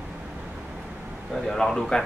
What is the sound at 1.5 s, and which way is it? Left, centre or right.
Speech, centre.